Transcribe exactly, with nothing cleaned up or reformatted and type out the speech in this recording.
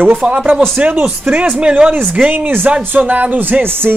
Eu vou falar pra você dos três melhores games adicionados recentemente.